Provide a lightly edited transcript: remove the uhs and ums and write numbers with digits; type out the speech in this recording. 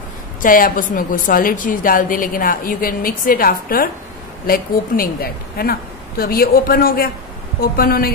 चाहे आप उसमें कोई सॉलिड चीज डाल दें, लेकिन you can mix it after like opening that, है ना। तो अब ये ओपन हो गया। ओपन होने।